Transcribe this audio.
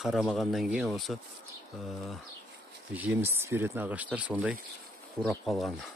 Қарамағаннан кейін осы жеміс беретін ағаштар сондай қурап қалған.